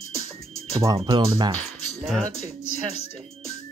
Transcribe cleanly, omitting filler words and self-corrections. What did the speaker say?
Come on, put on the mask. Now to test it.